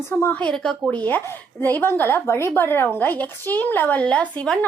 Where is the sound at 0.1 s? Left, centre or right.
Left.